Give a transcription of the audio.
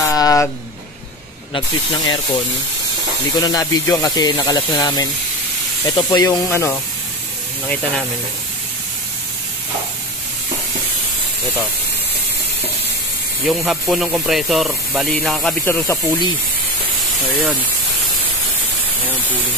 Nag-switch ng aircon. Hindi ko na na-video kasi nakalas na namin. Ito po yung ano, nakita namin. Ito. Yung hub po ng compressor, bali nakakabit siya sa pulley. Ayun. Ayan, pulley.